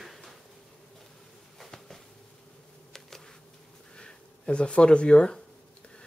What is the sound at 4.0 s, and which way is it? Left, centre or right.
Speech, left.